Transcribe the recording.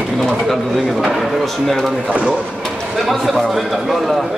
Το μας δεκάλεπτο δεν είναι και το καλύτερο. Σήμερα ήταν καλό, όχι πάρα πολύ καλό, αλλά.